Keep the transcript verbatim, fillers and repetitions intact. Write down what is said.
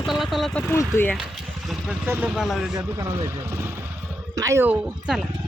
चला चला चला पुळतो या. चल मला दुकानात जायचं. आयो, चला.